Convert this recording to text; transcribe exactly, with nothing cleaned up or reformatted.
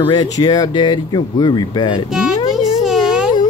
Rat you out, Daddy. Don't worry about it. Daddy said.